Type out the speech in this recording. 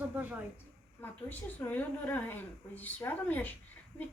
Забажаєте. Матусі свою дорогеньку, зі святом я.